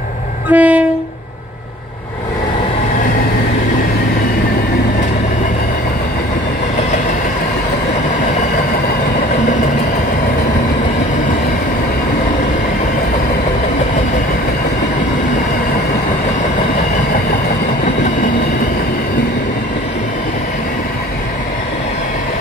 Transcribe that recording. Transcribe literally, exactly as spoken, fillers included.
(no speech)